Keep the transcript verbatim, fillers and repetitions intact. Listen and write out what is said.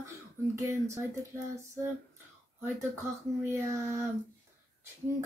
Und gehe in zweite Klasse. Heute kochen wir Chicken.